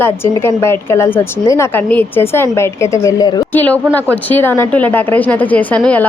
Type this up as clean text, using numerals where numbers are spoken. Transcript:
అర్జెంట్గా ఆయన బయటకు వెళ్ళాల్సి వచ్చింది. నాకు అన్ని ఇచ్చేసి ఆయన బయటకు అయితే వెళ్ళారు. ఈ లోపు నాకు వచ్చి రానట్టు ఇలా డెకరేషన్ అయితే చేశాను. ఎలా